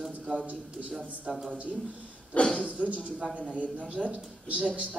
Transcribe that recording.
1000 godzin, 1100 godzin, to proszę zwrócić uwagę na jedną rzecz, że kształt.